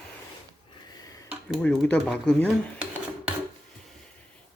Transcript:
이걸 여기다 막으면.